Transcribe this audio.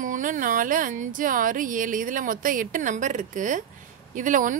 3 4 5 6 7. இதில் மொத்தம் 8 நம்பர் இருக்குது. இதில் 1.